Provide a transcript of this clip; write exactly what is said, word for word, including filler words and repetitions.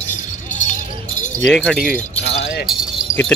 ये खड़ी हुई है। कितने?